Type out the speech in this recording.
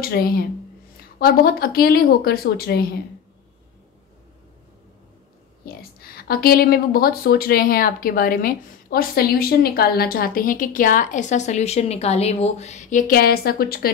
रहे हैं और बहुत अकेले होकर सोच रहे हैं। यस, अकेले में वो बहुत सोच रहे हैं आपके बारे में और सोल्यूशन निकालना चाहते हैं कि क्या ऐसा सोल्यूशन निकाले वो, या क्या ऐसा कुछ करे।